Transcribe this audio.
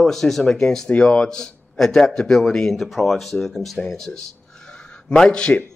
Stoicism against the odds, adaptability in deprived circumstances. Mateship,